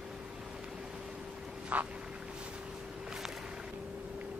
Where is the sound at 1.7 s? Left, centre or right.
Right.